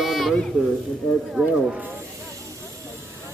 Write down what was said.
John Mercer and Ed Zell.